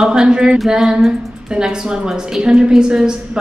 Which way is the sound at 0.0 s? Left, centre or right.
Centre.